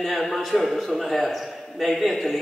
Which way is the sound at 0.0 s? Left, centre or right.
Centre.